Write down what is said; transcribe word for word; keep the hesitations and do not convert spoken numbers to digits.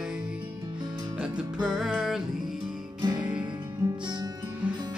At the pearly gates.